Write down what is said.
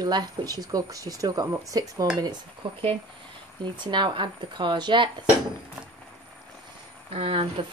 Left, which is good because you've still got 6 more minutes of cooking. You need to now add the courgettes and the